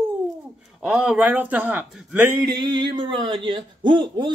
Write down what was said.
Oh, right off the hop. Lady Mirania. What was